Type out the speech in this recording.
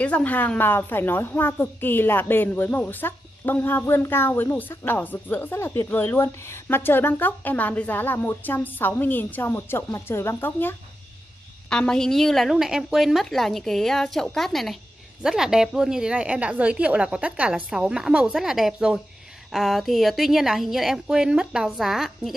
Cái dòng hàng mà phải nói hoa cực kỳ là bền với màu sắc bông hoa vươn cao với màu sắc đỏ rực rỡ rất là tuyệt vời luôn. Mặt trời Bangkok em bán với giá là 160.000 cho một chậu mặt trời Bangkok nhé. À mà hình như là lúc nãy em quên mất là những cái chậu cát này này rất là đẹp luôn như thế này. Em đã giới thiệu là có tất cả là 6 mã màu rất là đẹp rồi. Thì tuy nhiên là hình như em quên mất báo giá những.